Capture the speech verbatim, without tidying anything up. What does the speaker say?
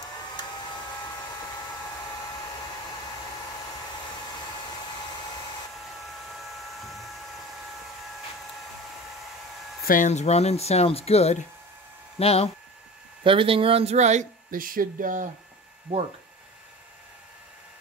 Fans running, sounds good. Now, if everything runs right, this should, uh, work.